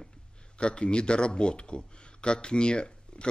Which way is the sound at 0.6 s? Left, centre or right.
Left.